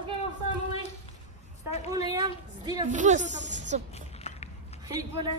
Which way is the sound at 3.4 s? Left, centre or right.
Right.